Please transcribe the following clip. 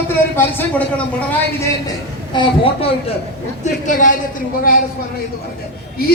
ഒരു പരസ്യം കൊടുക്കണം, പിണറായി വിജയന്റെ ഫോട്ടോ ഇട്ട് ഉദ്ദിഷ്ട കാര്യത്തിന് ഉപകാരസ്മരണ എന്ന് പറഞ്ഞ്. ഈ